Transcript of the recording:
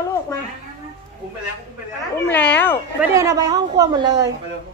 ลูกมา อุ้มไปแล้วอุ้มไปแล้ว อุ้มแล้วประเด็นเอาไปห้องครัวหมดเลย ไปเลย